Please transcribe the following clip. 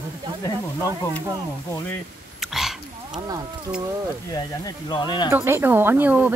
Rau deb dhau ob niag.